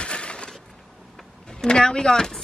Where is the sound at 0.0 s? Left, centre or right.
Left.